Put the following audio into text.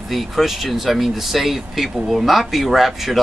The Christians, I mean the saved people, will not be raptured.